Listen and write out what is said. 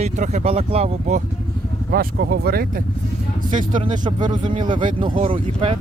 Трохи балаклаву, бо важко говорити. З цієї сторони, щоб ви розуміли, видно гору Іпет.